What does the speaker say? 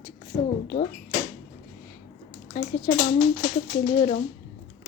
Kısa oldu. Arkadaşlar, ben bunu takıp geliyorum.